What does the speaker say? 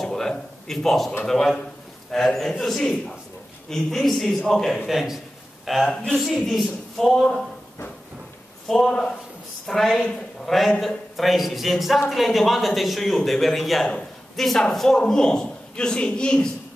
Eh? If possible, otherwise, and you see, if this is, okay, thanks. You see these four straight red traces, exactly like the one that I show you, they were in yellow. These are four muons. You see Higgs.